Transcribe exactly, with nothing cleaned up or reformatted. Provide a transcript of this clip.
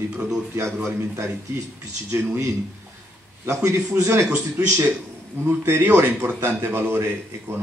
Di prodotti agroalimentari tipici, genuini, la cui diffusione costituisce un ulteriore importante valore economico.